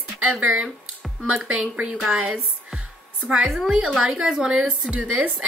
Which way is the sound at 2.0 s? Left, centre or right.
Right.